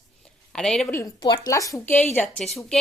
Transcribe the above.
আর এর পটলা শুকেই যাচ্ছে, শুকে।